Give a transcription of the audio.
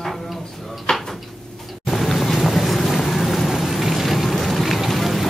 Not at all. So.